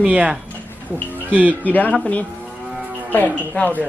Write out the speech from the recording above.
เมีย กี่เดือนแล้วครับตัวนี้ 8 ถึง 9 เดือน